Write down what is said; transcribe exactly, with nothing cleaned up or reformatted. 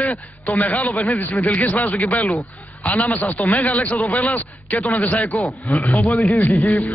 Το μεγάλο παιχνίδι της ημιτελικής φάσης του κυπέλου ανάμεσα στο Μέγα Αλέξανδρο Πέλλας και τον Εδεσσαϊκό. Οπότε, κυρίες και κύριοι,